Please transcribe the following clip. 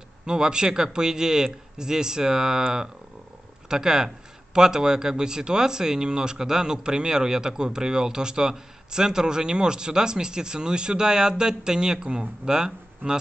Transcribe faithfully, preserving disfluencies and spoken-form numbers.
Ну, вообще, как по идее, здесь э, такая патовая как бы ситуация немножко, да, ну, к примеру, я такую привел, то, что центр уже не может сюда сместиться, ну и сюда и отдать-то некому, да, на.